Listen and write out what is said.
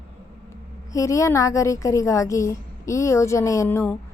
ಹಿರಿಯ ನಾಗರಿಕರಿಗಾಗಿ ಈ ಯೋಜನೆಯನ್ನು.